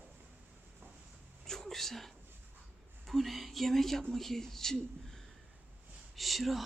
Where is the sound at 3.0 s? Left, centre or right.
Centre.